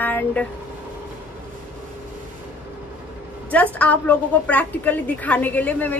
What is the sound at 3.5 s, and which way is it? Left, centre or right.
A woman's voice, centre.